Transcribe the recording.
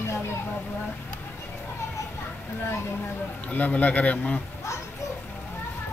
الله ڀلا ڪري اما.